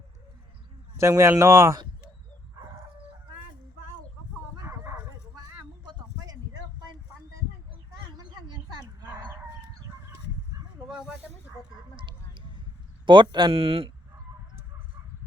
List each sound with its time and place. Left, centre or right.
0.9 s speech: right
4.6 s bow-wow: right
5.3 s a sound: right
9.0 s dog: right
10.8 s roaring cats: centre
11.9 s a sound: right
13.1 s speech: right